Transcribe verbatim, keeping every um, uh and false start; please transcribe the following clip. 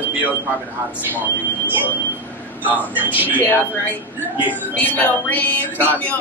B L is probably the hottest small league in the world. Um, she right. Yeah. Female red, female.